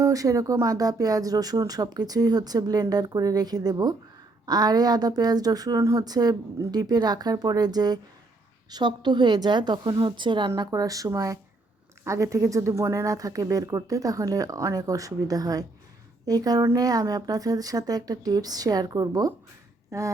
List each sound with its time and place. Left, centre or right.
0.0 s a woman's voice: right
8.7 s a woman's voice: right
10.6 s speech: right
19.9 s a sound: right